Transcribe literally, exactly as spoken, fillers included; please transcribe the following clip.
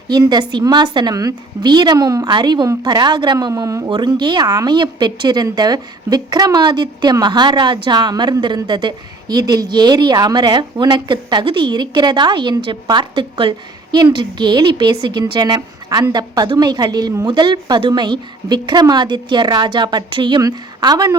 இந்த சிம்மாசனம் வீரமும் அறிவும் பராக்கிரமமும் ஒருங்கே அமையப் பெற்றிருந்த விக்ரமாதித்ய மகாராஜா அமர்ந்திருந்தது. இதில் ஏறி அமர உனக்கு தகுதி இருக்கிறதா என்று பார்த்துக்கொள் என்று கேலி பேசுகின்றன. அந்த பதுமைகளில் முதல் பதுமை விக்ரமாதித்ய ராஜா பற்றியும் அவன்.